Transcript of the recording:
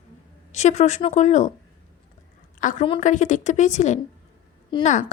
সে প্রশ্ন করল, আক্রমণকারীকে দেখতে পেয়েছিলেন? না।